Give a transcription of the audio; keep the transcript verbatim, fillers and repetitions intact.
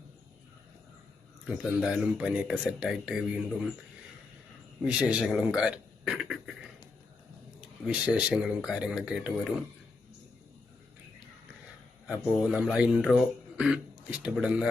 അപ്പോൾ എന്തായാലും പനിയൊക്കെ സെറ്റായിട്ട് വീണ്ടും വിശേഷങ്ങളും കാ വിശേഷങ്ങളും കാര്യങ്ങളൊക്കെ ആയിട്ട് വരും. അപ്പോൾ നമ്മൾ ആ ഇൻട്രോ ഇഷ്ടപ്പെടുന്ന.